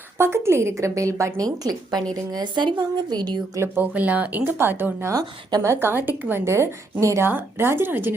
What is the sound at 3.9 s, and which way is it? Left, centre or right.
A woman's voice, centre.